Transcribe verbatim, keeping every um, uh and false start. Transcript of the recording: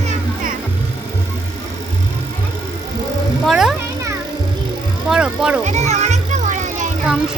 পড়ো পড়ো পড়ো। অনেকটা বড় যায় না। সংসার।